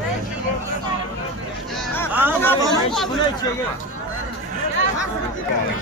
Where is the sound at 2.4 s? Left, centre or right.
Centre.